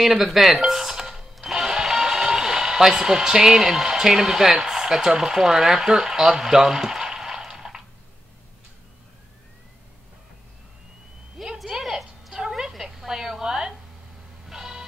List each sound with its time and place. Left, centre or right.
0.0 s music: centre
4.6 s speech: centre
11.4 s a sound: centre